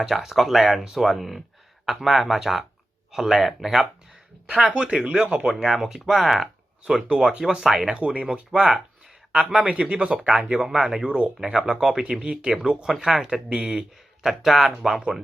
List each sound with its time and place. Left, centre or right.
0.0 s speech: centre
4.5 s speech: centre
5.5 s speech: centre
6.8 s speech: centre
7.9 s speech: right
10.6 s speech: centre